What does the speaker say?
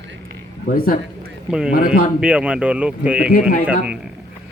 บริษัท มือ มาราธอน เบี้ยวมาโดนลูกตัวเองเหมือนกัน